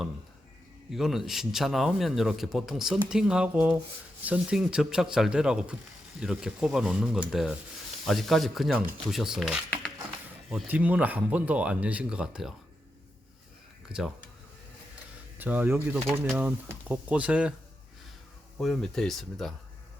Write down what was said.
이거는 신차 나오면 이렇게 보통 썬팅하고 썬팅 접착 잘 되라고 이렇게 꼽아 놓는 건데 아직까지 그냥 두셨어요. 뒷문을 한 번도 안 여신 것 같아요. 그죠? 자, 여기도 보면 곳곳에 오염이 되어 있습니다.